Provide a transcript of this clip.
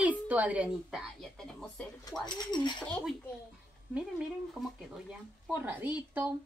Listo, Adrianita, ya tenemos el cuadernito. Uy, miren, miren cómo quedó ya forradito.